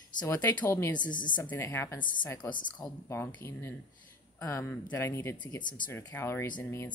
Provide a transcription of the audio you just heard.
So what they told me is this is something that happens to cyclists. It's called bonking, and that I needed to get some sort of calories in me. And